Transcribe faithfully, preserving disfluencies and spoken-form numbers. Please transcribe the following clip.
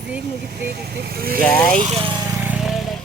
ಈಗ ಮುಗಿತ್ರಿ. Guys.